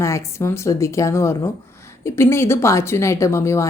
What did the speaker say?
Maximum ശ്രദ്ധിക്കാമെന്ന് പറഞ്ഞു. പിന്നെ ഇത് പാച്ചുവിനായിട്ട് മമ്മി.